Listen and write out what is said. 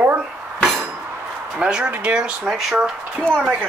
Measure it again, just make sure. If you want to make a